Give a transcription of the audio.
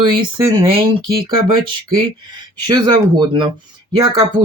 І синенькі, і кабачки, що завгодно. Я капусту.